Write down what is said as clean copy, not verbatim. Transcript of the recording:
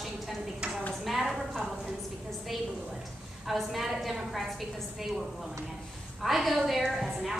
Washington because I was mad at Republicans because they blew it. I was mad at Democrats because they were blowing it. I go there as an